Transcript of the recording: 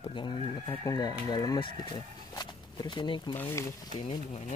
Pegang juga kaku, nggak lemes gitu ya. Terus ini kembangnya juga seperti ini bunganya.